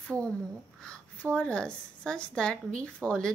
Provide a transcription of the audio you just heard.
FOMO for us such that we fall in.